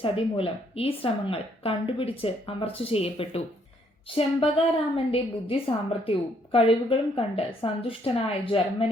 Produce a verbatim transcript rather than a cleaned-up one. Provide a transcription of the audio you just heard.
ചതി മൂലം ഈ ശ്രമങ്ങൾ കണ്ടുപിടിച്ച് അമർച്ച ചെയ്യപ്പെട്ടു. ചെമ്പകരാമന്റെ ബുദ്ധിസാമർഥ്യവും കഴിവുകളും കണ്ട് സന്തുഷ്ടനായ ജർമ്മനി.